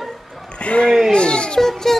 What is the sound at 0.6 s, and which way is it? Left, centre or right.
Speech, left.